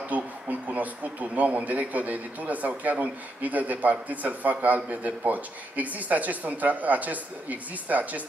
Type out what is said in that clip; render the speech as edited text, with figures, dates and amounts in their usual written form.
Un cunoscut, un om, un director de editură sau chiar un lider de partid să-l facă albe de porci. Există acest